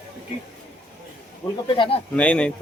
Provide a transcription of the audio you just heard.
गोलगप्पे खाना? नहीं नहीं.